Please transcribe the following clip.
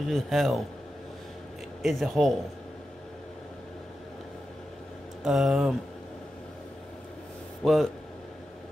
Hell is a whole. Well,